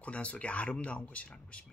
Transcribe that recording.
고난 속에 아름다운 것이라는 것입니다.